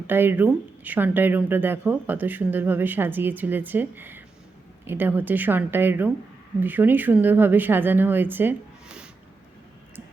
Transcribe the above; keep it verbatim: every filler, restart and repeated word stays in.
Room, সন্টাইয়ের রুমটা দেখো কত সুন্দরভাবে সাজিয়ে তুলেছে। এটা হচ্ছে সন্টাইয়ের রুম, ভীষণই সুন্দরভাবে সাজানো হয়েছে।